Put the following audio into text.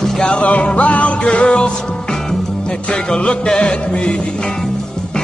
Gather round, girls, and take a look at me.